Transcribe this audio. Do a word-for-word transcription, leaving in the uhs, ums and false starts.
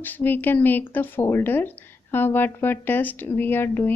We can make the folder, uh, what what test we are doing.